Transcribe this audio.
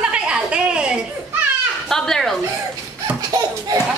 Na kay ate. Toblerone.